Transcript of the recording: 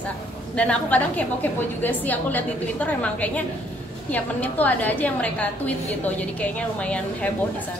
Dan aku kadang kepo-kepo juga sih, aku lihat di Twitter emang kayaknya tiap menit tuh ada aja yang mereka tweet gitu. Jadi kayaknya lumayan heboh di sana.